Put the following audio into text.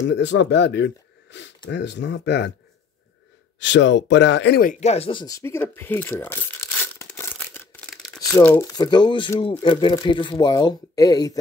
It's not bad, dude. That is not bad. So, but anyway, guys, listen, speaking of Patreon. So, for those who have been a patron for a while, A,